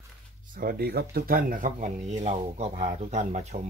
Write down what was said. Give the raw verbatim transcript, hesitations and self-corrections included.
สวัสดีครับทุกท่านนะครับ วันนี้เราก็พาทุกท่านมาชม